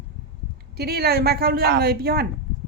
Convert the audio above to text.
ทีนี้เรามาเข้าเรื่องเลยพี่ย้อน